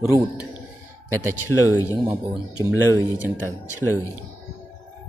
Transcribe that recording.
Rude ប្រែថាឈ្លើយអញ្ចឹងបងប្អូន ចម្លើយអញ្ចឹងទៅឈ្លើយ។